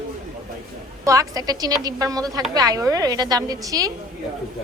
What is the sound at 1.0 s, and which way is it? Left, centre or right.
A woman's voice, centre.